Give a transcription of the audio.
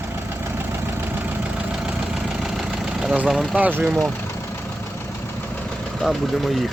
Зараз завантажуємо та будемо їхати.